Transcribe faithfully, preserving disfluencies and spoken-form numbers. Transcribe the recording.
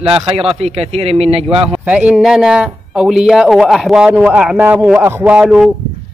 لا خير في كثير من نجواهم، فإننا أولياء وأحوان وأعمام وأخوال.